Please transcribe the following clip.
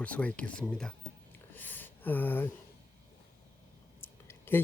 볼 수가 있겠습니다.